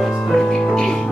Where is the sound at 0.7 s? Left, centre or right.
Centre.